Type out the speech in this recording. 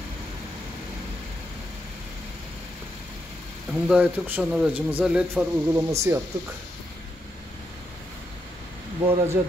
Hyundai Tucson aracımıza LED far uygulaması yaptık. Bu araca